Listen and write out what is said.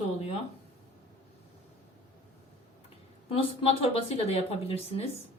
Oluyor. Bunu sıkma torbasıyla da yapabilirsiniz.